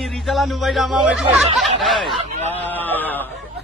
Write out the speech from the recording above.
रिजाल्टआ नुबाय दा माबायदि?